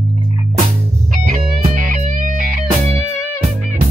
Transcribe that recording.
(no speech)